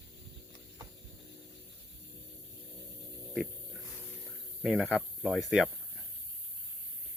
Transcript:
ติด นี่นะครับ รอยเสียบ